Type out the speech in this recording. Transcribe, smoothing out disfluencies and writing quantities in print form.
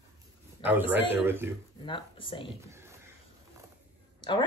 I was right there with you. Not the same. All right.